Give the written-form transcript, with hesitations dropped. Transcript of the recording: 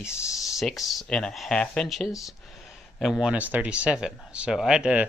36.5 inches, and one is 37. So I had to